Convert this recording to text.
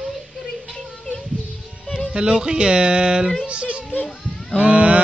Hello, Kiel. Oh.